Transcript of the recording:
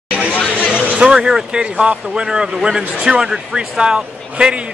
So we're here with Katie Hoff, the winner of the women's 200 freestyle. Katie, you